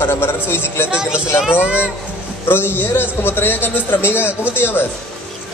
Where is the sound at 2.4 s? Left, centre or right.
Left.